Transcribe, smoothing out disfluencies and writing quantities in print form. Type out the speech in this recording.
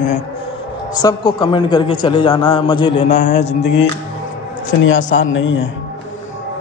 हैं। सबको कमेंट करके चले जाना है, मज़े लेना है, ज़िंदगी इतनी आसान नहीं है।